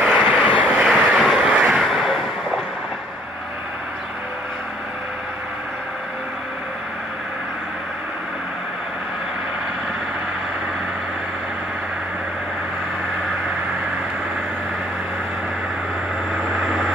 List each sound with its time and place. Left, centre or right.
0.0 s vehicle: centre
1.5 s vehicle: centre
1.9 s a sound: centre
16.5 s vehicle: centre